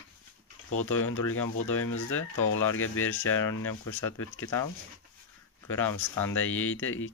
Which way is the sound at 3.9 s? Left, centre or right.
Left.